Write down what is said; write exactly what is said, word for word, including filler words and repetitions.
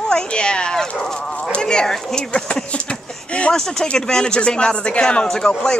Boy. Yeah. Come here. He, he wants to take advantage of being out of the kennel to go play.